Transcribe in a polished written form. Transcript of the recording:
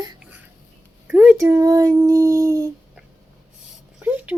Good morning. Good.